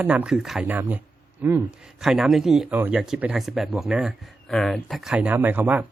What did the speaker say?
น้ำคือไขน้ำไง ไขน้ำในที่อย่าคิดไปทาง 18 บวกนะ ถ้าไขน้ำหมายความว่า